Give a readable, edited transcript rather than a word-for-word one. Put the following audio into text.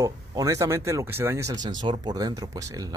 Honestamente lo que se daña es el sensor por dentro, pues.